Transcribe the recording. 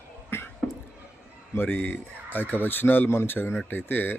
మరి ఆ యొక్క వచనాలు మనం చదివినట్టయితే.